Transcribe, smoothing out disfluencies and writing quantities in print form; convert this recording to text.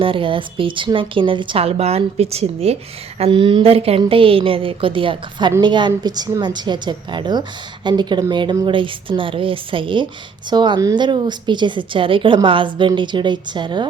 కదా స్పీచ్, నాకు ఈయనది చాలా బాగా అనిపించింది. అందరికంటే ఈయనది కొద్దిగా ఫన్నీగా అనిపించింది, మంచిగా చెప్పాడు. అండ్ ఇక్కడ మేడం కూడా ఇస్తున్నారు ఎస్ఐ. సో అందరూ స్పీచెస్ ఇచ్చారు. ఇక్కడ మా హస్బెండ్ కూడా ఇచ్చారు.